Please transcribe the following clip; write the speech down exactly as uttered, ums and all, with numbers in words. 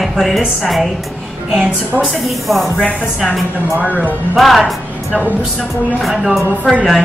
I put it aside. And supposedly po, breakfast namin tomorrow. But, naubos na po yung adobo for lunch.